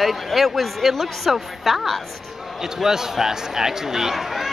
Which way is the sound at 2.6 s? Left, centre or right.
Centre.